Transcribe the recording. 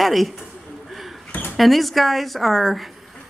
Betty. And these guys are